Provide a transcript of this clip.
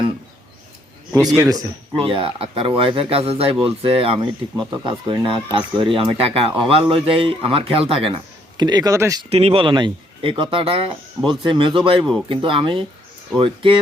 Close করে দিছে। আক্তার ওয়াইফের কাছে যাই বলছে আমি ঠিক মতো কাজ করি না, কাজ করি আমি টাকা ওভার লই যাই, আমার খেয়াল থাকে না। কিন্তু এই কথাটা তিনি বলে নাই। এই কথাটা বলছে মেজো ভাইবো, কিন্তু আমি ওই কে।